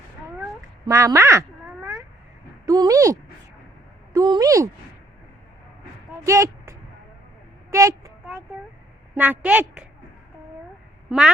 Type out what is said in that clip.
মামা, তুমি, তুমি, কেক, কেক না কেক। মা।